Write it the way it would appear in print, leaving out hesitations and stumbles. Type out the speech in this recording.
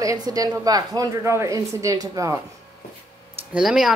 Incidental back, $100 incidental back. Now let me.